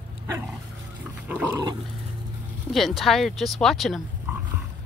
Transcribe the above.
I'm getting tired just watching them.